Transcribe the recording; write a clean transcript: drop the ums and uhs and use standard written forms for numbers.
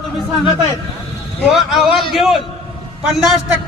तुम्ही सांगत आहेत, तो अहवाल घेऊन 50%.